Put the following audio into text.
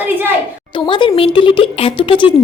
যাই। তোমাদের মেন্টালিটি এতটা যে।